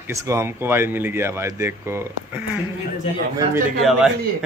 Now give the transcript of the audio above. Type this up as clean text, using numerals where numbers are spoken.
किसको, हमको भाई मिल गया भाई, देखो हमें मिल गया भाई।